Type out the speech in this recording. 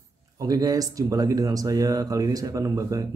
Oke guys, jumpa lagi dengan saya. Kali ini saya akan